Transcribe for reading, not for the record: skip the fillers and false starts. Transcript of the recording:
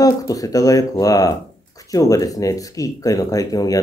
川区と世田谷区は、区長がですね、月1回の会見をや